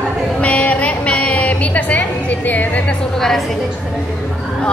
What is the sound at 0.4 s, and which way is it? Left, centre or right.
Music, centre.